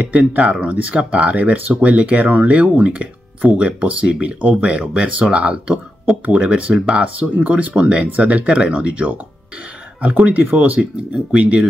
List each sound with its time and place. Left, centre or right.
0.0 s speech: right